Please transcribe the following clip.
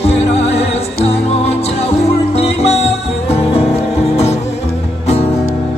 Era esta noche la última vez.